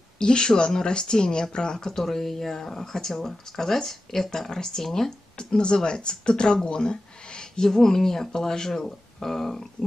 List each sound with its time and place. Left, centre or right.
0.2 s speech: left
2.0 s speech: centre
5.4 s speech: left